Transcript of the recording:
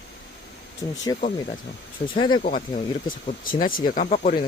좀 쉴 겁니다. 저 쉬어야 될 것 같아요. 이렇게 자꾸 지나치게 깜빡거리는.